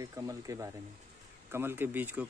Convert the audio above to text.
कमल के बारे में, कमल के बीज को।